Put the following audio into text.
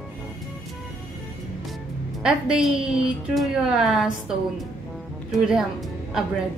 If they threw you a stone, threw them a bread.